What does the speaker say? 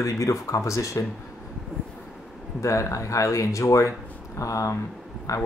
Really beautiful composition that I highly enjoy. I